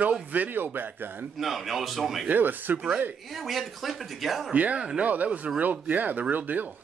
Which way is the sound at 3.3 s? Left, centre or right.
Centre.